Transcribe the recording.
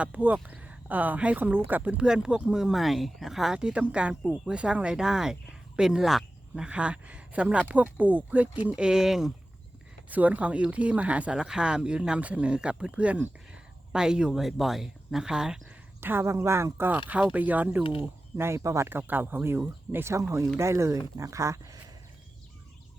พวก ให้ความรู้กับเพื่อนๆ พวกมือใหม่นะคะ ที่ต้องการปลูกเพื่อสร้างรายได้เป็นหลักนะคะสำหรับพวกปลูกเพื่อกินเอง สวนของอิวที่มหาสารคามอิวนำเสนอกับเพื่อนๆ ไปอยู่บ่อยๆนะคะ ถ้าว่างๆก็เข้าไปย้อนดูในประวัติเก่าๆของอิวในช่องของอิวได้เลยนะคะ